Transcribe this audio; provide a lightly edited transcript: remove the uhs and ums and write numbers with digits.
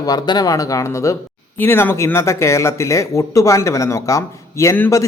വർധനവാണ് കാണുന്നത്. ഇനി നമുക്ക് ഇന്നത്തെ കേരളത്തിലെ ഒട്ടുപാലിന്റെ വില നോക്കാം. 80